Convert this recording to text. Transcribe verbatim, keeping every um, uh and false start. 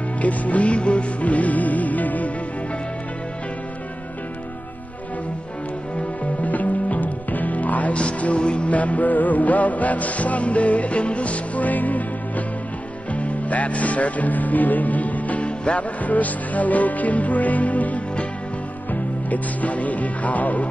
If we were free. I still remember well that Sunday in the spring, that certain feeling that a first hello can bring. It's funny how.